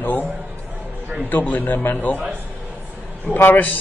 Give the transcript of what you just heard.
And doubling their mental. In Paris,